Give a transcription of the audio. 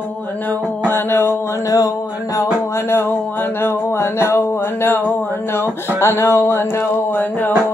I know, I know, I know, I know, I know, I know, I know, I know, I know, I know, I know, I know.